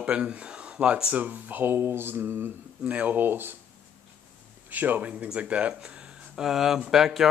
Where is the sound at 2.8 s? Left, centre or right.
Right.